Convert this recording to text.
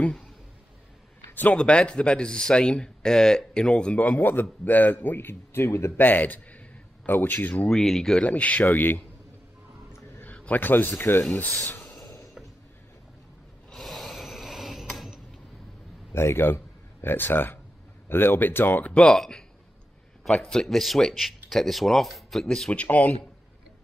It's not the bed. The bed is the same in all of them. And what you could do with the bed, which is really good. Let me show you. If I close the curtains, there you go. It's a little bit dark, but if I flick this switch, take this one off, flick this switch on,